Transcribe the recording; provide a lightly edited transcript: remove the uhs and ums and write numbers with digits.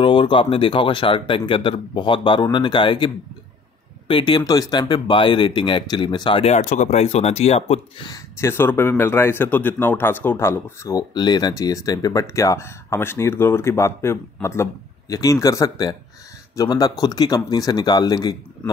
ग्रोवर को आपने देखा होगा शार्क टैंक के अंदर बहुत बार उन्होंने कहा है कि पेटीएम तो इस टाइम पे बाय रेटिंग है, एक्चुअली में 850 का प्राइस होना चाहिए, आपको 600 रुपये में मिल रहा है, इसे तो जितना उठा सको उठा लो, उसको लेना चाहिए इस टाइम पे। बट क्या हम अशनीर ग्रोवर की बात पे मतलब यकीन कर सकते हैं? जो बंदा खुद की कंपनी से निकालने की